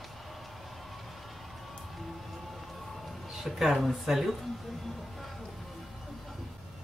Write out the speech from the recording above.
Шикарный салют.